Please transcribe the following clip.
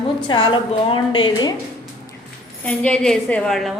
చాలా బాగుండేది, ఎంజాయ్ చేసేవాళ్ళము.